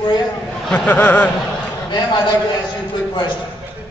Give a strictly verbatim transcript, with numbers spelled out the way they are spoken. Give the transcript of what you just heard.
For you. Ma'am, I'd like to ask you a quick question.